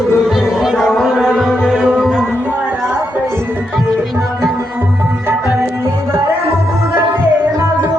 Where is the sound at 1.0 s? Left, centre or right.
Centre.